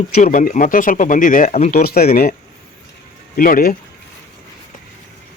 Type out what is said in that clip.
ಚೂರು ಬಂದು ಮತ್ತೊಂದು ಸ್ವಲ್ಪ ಬಂದಿದೆ, ಅದನ್ನು ತೋರಿಸ್ತಾ ಇದ್ದೀನಿ. ಇಲ್ಲಿ ನೋಡಿ.